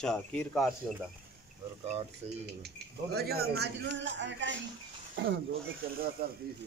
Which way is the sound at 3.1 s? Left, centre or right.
Right.